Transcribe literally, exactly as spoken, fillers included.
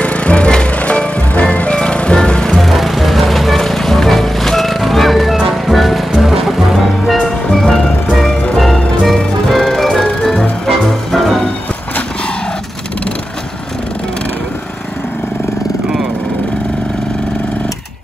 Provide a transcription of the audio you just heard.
Oh. Oh.